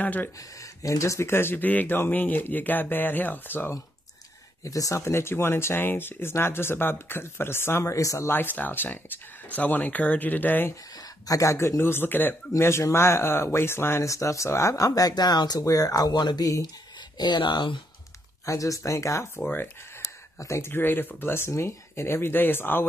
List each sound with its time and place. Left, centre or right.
0.0 s speech: left
0.6 s speech: left
4.6 s speech: left
5.0 s speech: left
7.9 s speech: left
8.3 s speech: left
11.2 s speech: left
11.5 s speech: left
14.0 s speech: left
18.4 s speech: left
19.4 s speech: left
20.3 s speech: left
20.6 s speech: left